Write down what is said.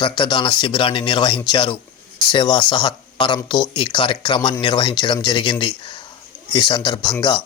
రక్తదాన శిబిరాన్ని నిర్వహించారు. సేవా సహకారంతో ఈ కార్యక్రమాన్ని నిర్వహించడం జరిగింది. ఈ సందర్భంగా.